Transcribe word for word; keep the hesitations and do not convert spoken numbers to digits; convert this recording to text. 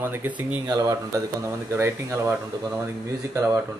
కొంతమందికి సింగింగ్ అలవాటు ఉంటుంది, కొంతమందికి రైటింగ్ అలవాటు ఉంటుంది, కొంతమందికి మ్యూజిక్ అలవాటు ఉంటుంది.